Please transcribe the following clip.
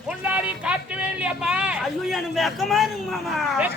முன்னாடி காட்டவே இல்லையாப்பா? ஐயோ, எனக்கு வெக்கமா இருக்கு மாமா.